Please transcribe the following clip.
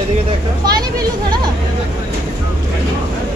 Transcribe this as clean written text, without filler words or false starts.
पानी P low थोड़ा।